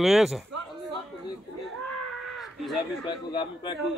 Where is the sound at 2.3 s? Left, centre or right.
Centre.